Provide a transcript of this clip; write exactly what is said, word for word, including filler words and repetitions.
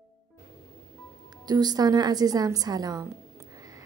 دوستان عزیزم سلام.